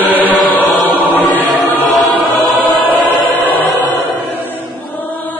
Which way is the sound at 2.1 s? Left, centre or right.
Left.